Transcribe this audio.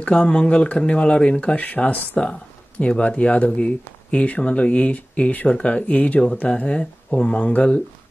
इनका मंगल करने वाला और इनका शास्ता, ये बात याद होगी। ईश मतलब ईश्वर का ई जो होता है वो मंगल।